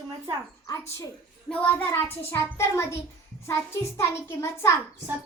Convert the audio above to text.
किंमत सांग. 800. 9876 मधील सातची स्थानिक किंमत सांग.